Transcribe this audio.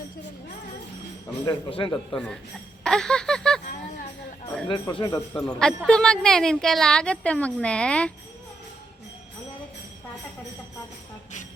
100% ಹತ್ತ ನೋಡಿ, 100% ಹತ್ತ ನೋಡಿ. ಹತ್ತು ಮಗ್ನೆ, ನಿನ್ ಕೈಲಿ ಆಗತ್ತೆ ಮಗ್ನೆ.